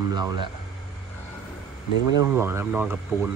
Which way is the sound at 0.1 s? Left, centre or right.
Centre.